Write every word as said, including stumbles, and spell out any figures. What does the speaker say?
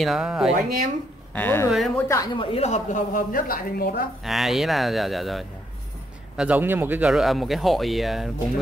Của Nó ấy. Anh em. À. Mỗi người mỗi trại nhưng mà ý là hợp hợp hợp nhất lại thành một á. À, ý là dạ dạ rồi. Nó giống như một cái group, một cái hội cùng.